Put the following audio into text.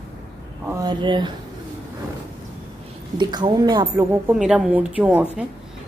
और दिखाऊं मैं आप लोगों को मेरा मूड क्यों ऑफ है।